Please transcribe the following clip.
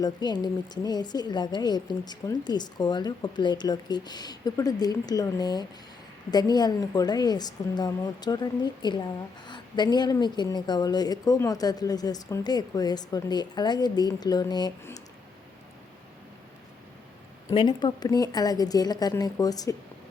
ఎండుమిర్చిని వేసి ఇలాగా వేపించుకుని తీసుకోవాలి ఒక ప్లేట్లోకి. ఇప్పుడు దీంట్లోనే ధనియాలను కూడా వేసుకుందాము. చూడండి, ఇలా ధనియాలు మీకు ఎన్ని కావాలో ఎక్కువ మోతాదులో చేసుకుంటే ఎక్కువ వేసుకోండి. అలాగే దీంట్లోనే మినపప్పుని అలాగే జీలకర్రని కోసి.